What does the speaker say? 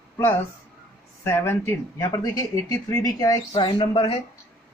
Plus 17। यहाँ पर देखिए 83 भी क्या है, एक प्राइम नंबर है।